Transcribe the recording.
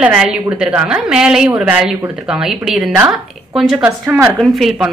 Value கொடுத்துருக்காங்க, மேலேயும் ஒரு வேல்யூ கொடுத்துருக்காங்க. இப்படி இருந்தா கொஞ்சம் கஷ்டமா இருக்குன்னு ஃபீல் பண்ணுவோம்.